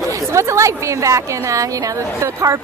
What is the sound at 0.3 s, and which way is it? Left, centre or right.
A woman's voice, right.